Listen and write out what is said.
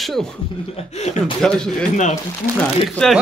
Zo. Duizend. Nou, Nou, ik